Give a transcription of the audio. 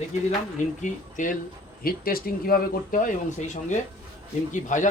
দেখিয়ে দিলাম নিমকি তেল হিট টেস্টিং কীভাবে করতে হয় এবং সেই সঙ্গে নিমকি ভাজা।